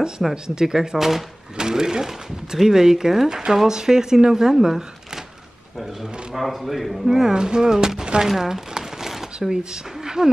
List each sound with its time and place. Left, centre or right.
0.3 s speech: right
0.9 s speech: centre
1.6 s speech: right
6.6 s a man's voice: centre
7.1 s speech: centre
7.3 s speech: right
8.3 s crumpling: centre
9.1 s a sound: centre
9.5 s speech: right